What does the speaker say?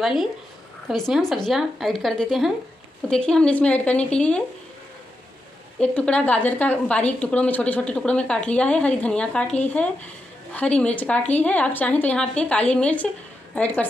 वाली। तो इसमें हम सब्जियां ऐड कर देते हैं। तो देखिए हमने इसमें ऐड करने के लिए एक टुकड़ा गाजर का बारीक टुकड़ों में, छोटे छोटे टुकड़ों में काट लिया है, हरी धनिया काट ली है, हरी मिर्च काट ली है। आप चाहें तो यहाँ पे काली मिर्च ऐड कर।